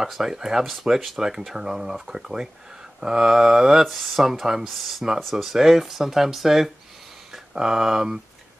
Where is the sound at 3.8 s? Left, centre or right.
Centre.